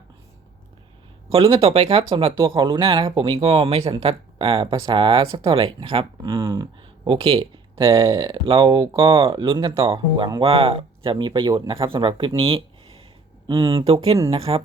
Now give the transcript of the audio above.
ขอลุ้นกันต่อไปครับสำหรับตัวของลูน่านะครับ ผมเองก็ไม่สันทัดภาษาสักเท่าไหร่นะครับ โอเค แต่เราก็ลุ้นกันต่อหวังว่าจะมีประโยชน์นะครับสำหรับคลิปนี้ โทเค็นนะครับ